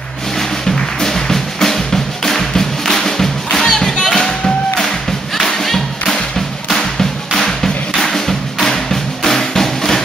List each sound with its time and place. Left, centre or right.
1.0 s music: centre
6.7 s music: centre